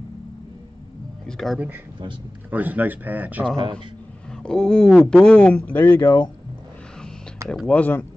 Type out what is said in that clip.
He's garbage. Nice. Oh, he's a nice patch. Nice patch. Ooh, boom. There you go. It wasn't.